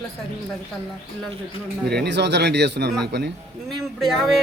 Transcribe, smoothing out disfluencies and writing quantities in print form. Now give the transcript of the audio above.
Sir మేము బతకల్లా, పిల్లలు బిడ్డలు ఉన్నారు. మీరు ఎన్ని సంవత్సరాల నుండి చేస్తున్నారు మీ పని? మేము ఇప్పుడు 50.